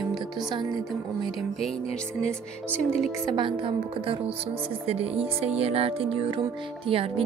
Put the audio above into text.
Düzenledim. Umarım beğenirsiniz. Şimdilik ise benden bu kadar olsun. Sizlere iyi seyirler diliyorum. Diğer